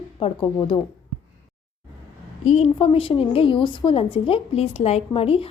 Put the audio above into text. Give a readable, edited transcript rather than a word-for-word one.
ಪಡ್ಕೋಬೋದು. ಈ ಇನ್ಫಾರ್ಮೇಷನ್ ನಿಮಗೆ ಯೂಸ್ಫುಲ್ ಅನಿಸಿದರೆ ಪ್ಲೀಸ್ ಲೈಕ್ ಮಾಡಿ.